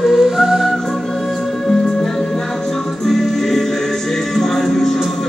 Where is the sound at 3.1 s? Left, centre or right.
Centre.